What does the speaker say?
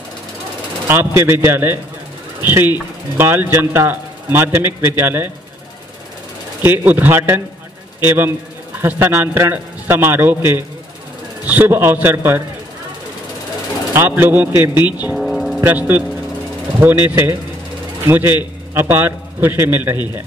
आपके विद्यालय श्री बाल जनता माध्यमिक विद्यालय के उद्घाटन एवं हस्तांतरण समारोह के शुभ अवसर पर आप लोगों के बीच प्रस्तुत होने से मुझे अपार खुशी मिल रही है।